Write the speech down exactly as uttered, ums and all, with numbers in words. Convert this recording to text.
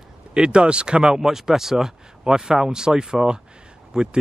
It does come out much better, I found so far, with the